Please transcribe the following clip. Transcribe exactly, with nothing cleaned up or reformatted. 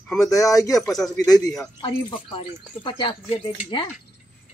हमें दया आई गया, पचास रुपये दे दी है। अरे बप्पा रे, तो पचास रुपया दे दी है।